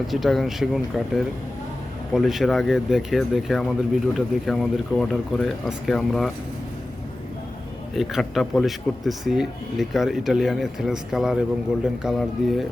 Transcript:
চিটাগাং সেগুন কাঠের পলিশের আগে দেখে দেখে আমাদের ভিডিওটা দেখে আমাদেরকে অর্ডার করে। আজকে আমরা এই খাটটা পলিশ করতেছি লিকার ইটালিয়ান এথেলেস কালার এবং গোল্ডেন কালার দিয়ে।